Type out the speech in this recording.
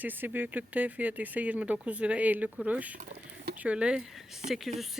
Cc büyüklükte, fiyatı ise 29 lira 50 kuruş. Şöyle 800.